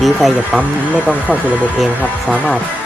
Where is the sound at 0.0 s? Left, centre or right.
Centre.